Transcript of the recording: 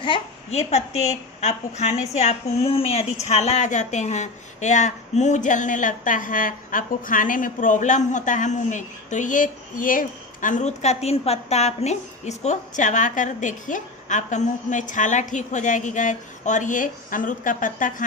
है। ये पत्ते आपको खाने से आपको मुंह में यदि छाला आ जाते हैं या मुंह जलने लगता है, आपको खाने में प्रॉब्लम होता है मुंह में, तो ये अमरूद का 3 पत्ता आपने इसको चबा कर देखिए, आपका मुंह में छाला ठीक हो जाएगी गाइस। और ये अमरूद का पत्ता।